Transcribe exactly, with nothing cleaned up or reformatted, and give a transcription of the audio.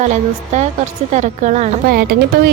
തലേദിവസത്തെ കുറച്ച് തിരക്കുകളാണ്. അപ്പോൾ ഏട്ടനിപ്പോൾ.